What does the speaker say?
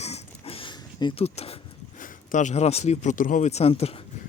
І тут та ж гра слів про торговий центр.